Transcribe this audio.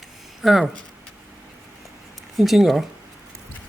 อ้าว จริงๆเหรอ?